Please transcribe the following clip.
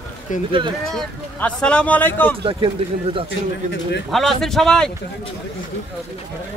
কেন্দ্রে ঢুকছে। আসসালামু আলাইকুম। প্রতিটা কেন্দ্রে কেন্দ্রে যাচ্ছেন। ভালো আছেন সবাই?